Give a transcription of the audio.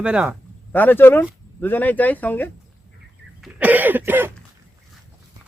হবে না। তাহলে চলুন দুজনেই যাই সঙ্গে।